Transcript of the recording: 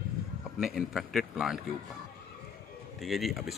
अपने infected plant के ऊपर, ठीक है जी। अब इस